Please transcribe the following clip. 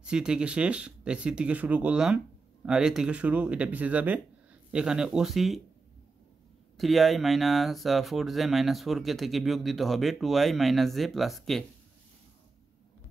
C থেকে শেষ, তাই সি থেকে শুরু করলাম, আর এ থেকে শুরু, এটা পিছিয়ে যাবে। এখানে OC 3i minus 4j minus 4k থেকে বিয়োগ দিতে হবে 2i minus j plus k।